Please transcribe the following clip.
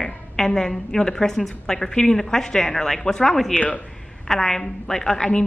And then, you know, the person's like repeating the question or like, what's wrong with you? And I'm like, I need